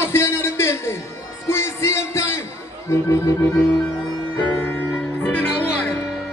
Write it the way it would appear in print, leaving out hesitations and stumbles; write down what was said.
Mafia in the building. Squeeze same time. It's been a while.